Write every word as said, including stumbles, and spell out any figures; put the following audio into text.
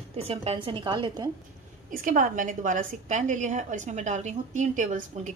तो इसे हम पैन से निकाल लेते हैं। इसके बाद मैंने दोबारा से एक पैन ले लिया है और इसमें मैं डाल रही हूँ तीन टेबल स्पून के।